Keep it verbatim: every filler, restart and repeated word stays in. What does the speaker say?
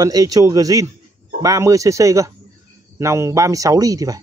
Con Echo Green ba mươi xê xê cơ, nòng ba mươi sáu ly thì phải.